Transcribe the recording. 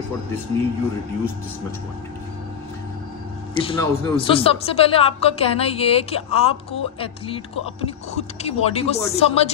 For this meal you reduce this much quantity, इतना उसने उस दिन। सबसे पहले आपका कहना ये है कि आपको एथलीट को अपनी खुद की बॉडी को समझ।